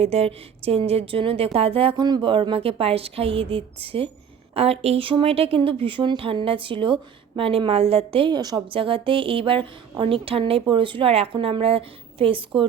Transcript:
Weather চেঞ্জের জন্য। দাদা এখন বড়মাকে পায়েস খাইয়ে দিচ্ছে। আর এই সময়টা কিন্তু ভীষণ ঠান্ডা ছিল, মানে মালদাতে সব জায়গাতে এইবার অনেক ঠান্ডাই পড়েছিল। আর এখন আমরা ফেস।